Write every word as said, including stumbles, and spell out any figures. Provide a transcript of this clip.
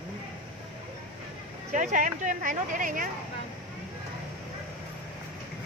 Chị ơi, chờ em cho em thái nốt đĩa này nhá. Vâng.